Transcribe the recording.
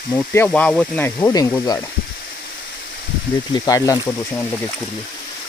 मोठ्या वावत नाही हो डेंगो झाड. भेटली, काढला पण रोशनान लगेच कुर्ली.